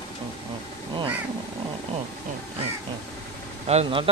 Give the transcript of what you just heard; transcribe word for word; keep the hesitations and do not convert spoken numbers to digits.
ഉം, ഉം, ഉം, ഉം, ഉം, ഉം, ഉം, ഉം. അത്.